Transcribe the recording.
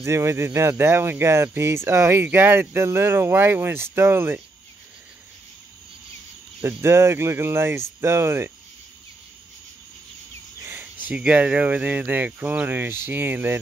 In with his mouth. That one got a piece. Oh, he got it. The little white one stole it. The Doug looking like stole it. She got it over there in that corner and she ain't letting.